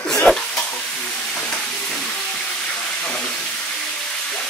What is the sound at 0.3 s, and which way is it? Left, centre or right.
Stir, centre.